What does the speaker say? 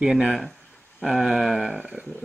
තියෙන.